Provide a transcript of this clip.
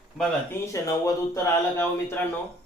बघा, 390 उत्तर आलं का हो मित्रांनो?